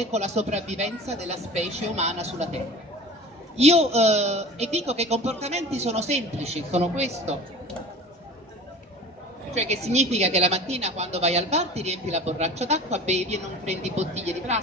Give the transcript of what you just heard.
Con la sopravvivenza della specie umana sulla Terra. Io e dico che i comportamenti sono semplici, sono questo. Cioè che significa che la mattina quando vai al bar ti riempi la borraccia d'acqua, bevi e non prendi bottiglie di plastica.